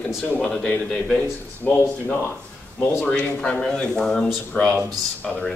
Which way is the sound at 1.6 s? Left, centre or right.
Left.